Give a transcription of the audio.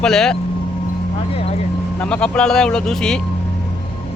கப்பல் நம்ம கப்பலால் தான் இவ்வளோ தூசி.